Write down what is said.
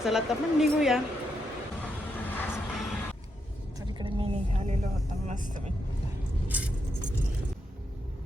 चला, आता आपण निघूया. तर इकडे मी निघालेलो होता मस्त.